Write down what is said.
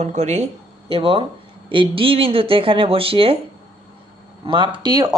করি এবং এই ডি বিন্দুতে এখানে বসিয়ে মাপটি।